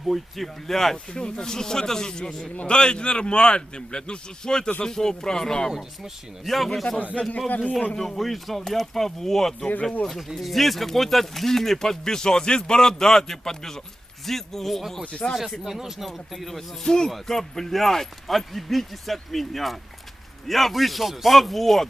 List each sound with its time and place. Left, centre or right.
0.1 s speech: centre
1.1 s a man's voice: centre
6.4 s speech: centre
7.1 s speech: left
7.9 s speech: centre
15.2 s speech: left
15.6 s speech: centre
16.8 s speech: centre